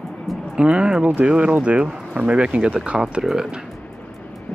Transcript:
It'll do, it'll do. Or maybe I can get the cop through it.